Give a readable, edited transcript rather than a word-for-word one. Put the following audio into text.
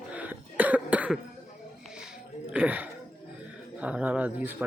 அதனால் அது யூஸ்.